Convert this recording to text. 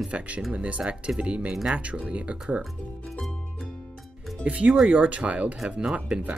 Infection when this activity may naturally occur. If you or your child have not been